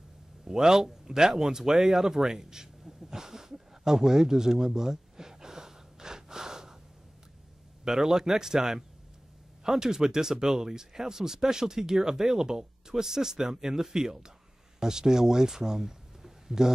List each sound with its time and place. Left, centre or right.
0.5 s speech: centre
2.8 s a sound: centre
7.8 s speech: centre